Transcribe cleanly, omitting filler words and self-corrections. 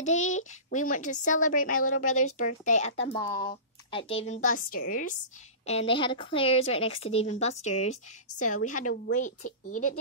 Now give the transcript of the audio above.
Today we went to celebrate my little brother's birthday at the mall at Dave & Buster's, and they had a Claire's right next to Dave & Buster's, so we had to wait to eat at